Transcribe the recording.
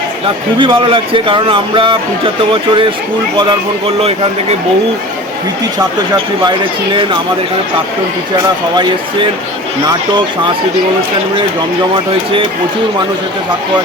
না, খুবই ভালো লাগছে, কারণ আমরা 75 বছরে স্কুল পদার্পণ করলো, এখান থেকে বহু কৃতি ছাত্রছাত্রী বাইরে ছিলেন, আমাদের এখানে প্রাক্তন টিচাররা সবাই এসছেন, নাটক সাংস্কৃতিক অনুষ্ঠান মিলে জমজমাট হয়েছে, প্রচুর মানুষ এসে সাক্ষ্য।